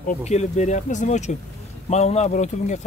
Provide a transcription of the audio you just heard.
Olib kelib beryapmiz. Nima uchun? Mana uni обороти bunga.